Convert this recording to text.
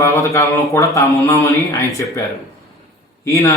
భాగవత కాలంలో కూడా తామున్నామని ఆయన చెప్పారు. ఈయన.